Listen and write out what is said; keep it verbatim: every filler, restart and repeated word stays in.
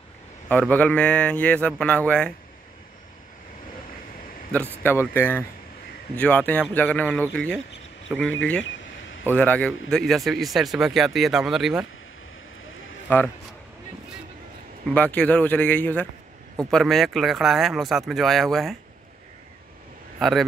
और बगल में ये सब बना हुआ है, इधर क्या बोलते हैं जो आते हैं यहाँ पूजा करने उन लोगों के लिए रुकने के लिए। उधर आगे इधर, इधर से इस साइड से बह के आती है दामोदर रिवर, और बाकी उधर वो चली गई है। उधर ऊपर में एक लड़का खड़ा है हम लोग साथ में जो आया हुआ है। अरे।